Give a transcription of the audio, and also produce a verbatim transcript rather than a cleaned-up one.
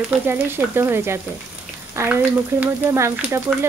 অল্প জালে সেদ্ধ হয়ে যাবে। আর ওই মুখের মধ্যে মাংসটা পড়লে।